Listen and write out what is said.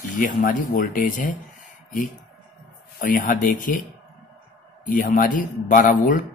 ये हमारी वोल्टेज है ये, और यहाँ देखिए ये हमारी 12 वोल्ट।